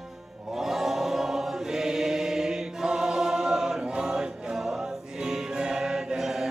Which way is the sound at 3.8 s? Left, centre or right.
Centre.